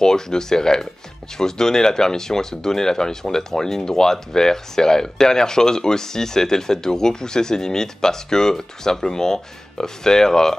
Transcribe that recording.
Proche de ses rêves. Donc il faut se donner la permission et se donner la permission d'être en ligne droite vers ses rêves. Dernière chose aussi, ça a été le fait de repousser ses limites parce que tout simplement faire